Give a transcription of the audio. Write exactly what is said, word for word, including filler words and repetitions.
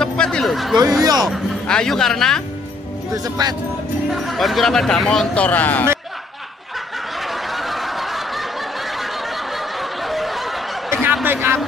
Sepet iki lho. Lho iya. Ayu karena disepet. Kon kira pada motor ah. Make up, make up.